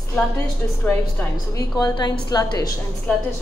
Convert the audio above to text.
Sluttish describes time. So we call time sluttish, and sluttish